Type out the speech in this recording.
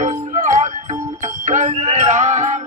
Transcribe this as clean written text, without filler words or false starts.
Krishna Hari Jai Jai Ram.